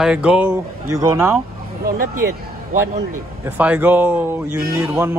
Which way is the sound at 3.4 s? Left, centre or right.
Centre.